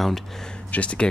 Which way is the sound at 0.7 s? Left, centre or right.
Left.